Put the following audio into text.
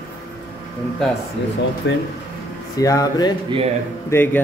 Fantastico. Open. Si apre. Yeah. They can.